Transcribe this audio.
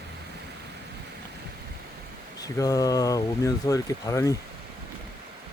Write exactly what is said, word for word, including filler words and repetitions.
비가 오면서 이렇게 바람이.